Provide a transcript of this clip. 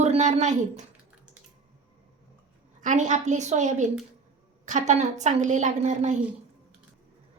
मुरणार नाहीत आणि आपले सोयाबीन खाताना चांगले लागणार नाही.